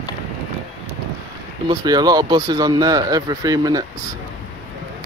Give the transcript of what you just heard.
There must be a lot of buses on there every 3 minutes.